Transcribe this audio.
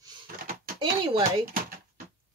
Anyway,